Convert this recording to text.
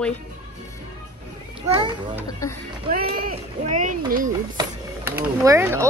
What? We're in nudes. Oh, We're in